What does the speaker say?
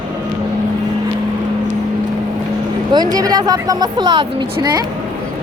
Önce biraz atlaması lazım içine.